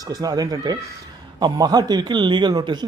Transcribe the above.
తీసుకొస్తున్నా. అదేంటంటే ఆ మహా టీవీకి లీగల్ నోటీసులు.